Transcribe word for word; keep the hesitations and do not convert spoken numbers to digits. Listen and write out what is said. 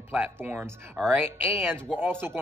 Platforms, all right? And we're also going